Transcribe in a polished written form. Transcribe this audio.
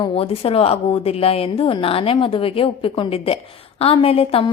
ಓದಿಸಲು ಆಗುವುದಿಲ್ಲ ಎಂದು ನಾನೇ ಮದುವೆಗೆ ಒಪ್ಪಿಕೊಂಡಿದ್ದೆ. ಆಮೇಲೆ ತಮ್ಮ.